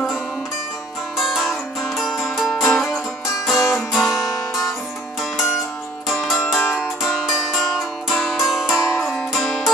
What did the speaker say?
(no speech)